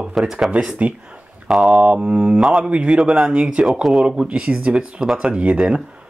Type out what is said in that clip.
Vrecka Vesty. Mala by byť vyrobená niekde okolo roku 1921.